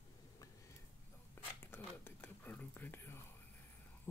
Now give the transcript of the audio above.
Oke, kita lihat itu produknya dia.